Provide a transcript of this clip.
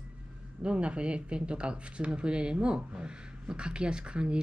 どんな筆ペンとか普通の筆でも、書きやすく感じ。